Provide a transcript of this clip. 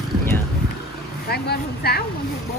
Dạ. Đang bên phường 6, bên phường 4.